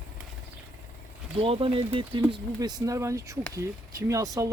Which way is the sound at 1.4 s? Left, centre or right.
Right.